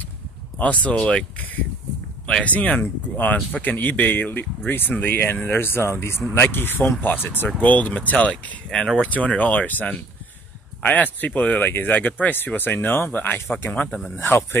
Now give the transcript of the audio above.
Also, like I seen on fucking eBay recently, and there's these Nike Foamposites. They're gold metallic, and they're worth $200. And I asked people, like, is that a good price? People say no, but I fucking want them, and I'll pay.